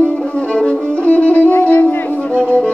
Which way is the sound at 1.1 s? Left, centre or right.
Left.